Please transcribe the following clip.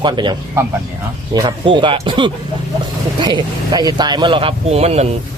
ก้อนเป็นหยัง ความกันเนี่ยเนาะ นี่ครับกุ้งก็ ใกล้ใกล้จะตายมันแล้วครับกุ้งมันนั่น